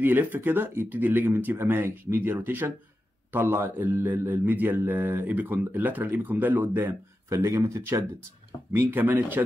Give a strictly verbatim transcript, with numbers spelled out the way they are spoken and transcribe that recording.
يلف كده، يبتدي ال ligament يبقى مايل medial rotation، طلع ال medial epicond ال lateral epicondyle اللي قدام، فال ligament اتشدت. مين كمان اتشد؟